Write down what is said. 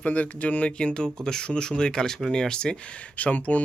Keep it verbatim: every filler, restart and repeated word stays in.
আপনাদের জন্য কিন্তু কত সুন্দর সুন্দর এই কালেকশনগুলো নিয়ে আসছি সম্পূর্ণ।